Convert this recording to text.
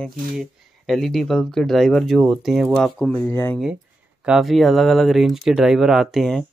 कि ये LED bulb के ड्राइवर जो होते हैं वो आपको मिल जाएंगे। काफ़ी अलग अलग रेंज के ड्राइवर आते हैं।